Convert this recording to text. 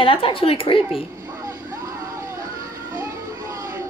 That's actually creepy.